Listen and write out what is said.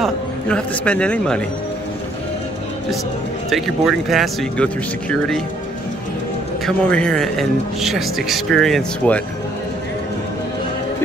You don't have to spend any money. Just take your boarding pass so you can go through security. Come over here and just experience what